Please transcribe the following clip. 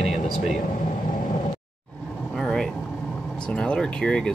Of this video. Alright, so now that our Keurig